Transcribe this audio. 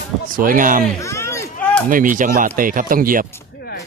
สวยงาม ไม่มีจังหวะเตะครับต้องเหยียบ